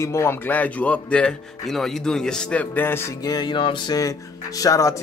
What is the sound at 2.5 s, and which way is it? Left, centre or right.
Speech, left.